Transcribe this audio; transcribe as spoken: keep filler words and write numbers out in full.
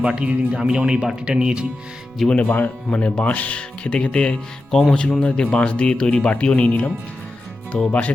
বাটি, আমি যেমন এই বাটিটা নিয়েছি, জীবনে মানে বাঁশ খেতে খেতে কম হচ্ছিলো না, যে বাঁশ দিয়ে তৈরি বাটিও নিয়ে নিলাম। তো বাঁশের।